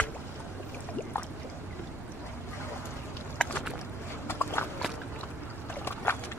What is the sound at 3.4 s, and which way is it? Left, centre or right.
Boat, centre.